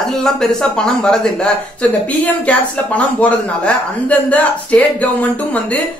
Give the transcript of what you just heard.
அதுல எல்லாம் பெருசா பணம் வரதில்ல. சோ இந்த PM கேர்ஸ்ல பணம் போறதுனால அந்தந்த ஸ்டேட் கவர்மெண்ட்டும் வந்து